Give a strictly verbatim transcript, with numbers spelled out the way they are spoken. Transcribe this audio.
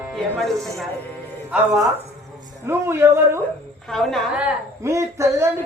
ఏమడుగుతున్నారు? అవ్వా, నువ్వు ఎవరు? అవునా? మీ తల్లిదండ్రులు.